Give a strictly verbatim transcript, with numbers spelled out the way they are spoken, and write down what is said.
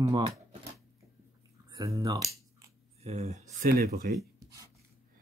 ثم عندنا célébrer.